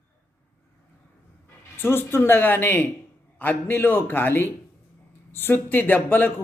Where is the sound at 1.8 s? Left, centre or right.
Left.